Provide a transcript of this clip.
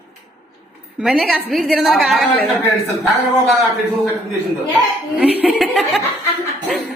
మనకి ఆ స్వీట్ తినడానికి ఆగట్లేదు. ఫ్రెండ్స్ చేసిందో.